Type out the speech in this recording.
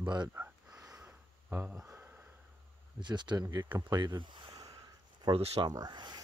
But it just didn't get completed for the summer.